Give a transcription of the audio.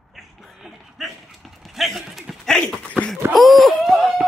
Hey!